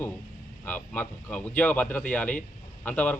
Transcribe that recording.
మాకు ఉద్యోగ భద్రత ఇవ్వాలి. అంతవరకు.